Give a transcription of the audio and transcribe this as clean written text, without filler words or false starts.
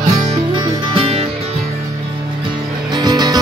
(no speech)